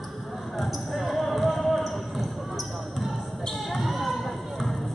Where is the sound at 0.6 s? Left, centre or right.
Centre.